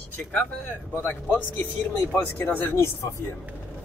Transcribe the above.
Ciekawe, bo tak polskie firmy i polskie nazewnictwo firm.